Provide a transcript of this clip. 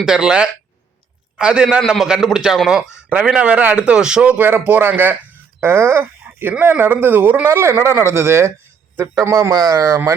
தெரில. அது என்னன்னு நம்ம கண்டுபிடிச்சாகணும். ரவீனா வேற அடுத்த ஒரு ஷோக்கு வேற போகிறாங்க. என்ன நடந்தது ஒரு நாளில்? என்னடா நடந்தது? திட்டமாக.